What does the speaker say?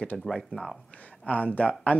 Right now. And I'm